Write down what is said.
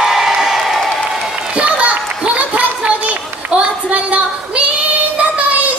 今日はこの会場にお集まりのみんなと一